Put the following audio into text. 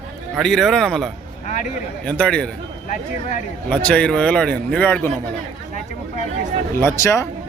అడిగిరు ఎవరైనా మళ్ళా? ఎంత అడిగారు? 1,20,000 అడిగాను. నువ్వే ఆడుకున్నావు మళ్ళా? లక్ష.